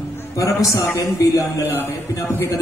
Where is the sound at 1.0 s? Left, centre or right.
Left.